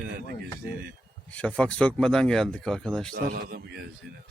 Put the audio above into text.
Nerede gezdiğini, Şafak sökmeden geldik arkadaşlar. Dağlarda mı gezdiğini.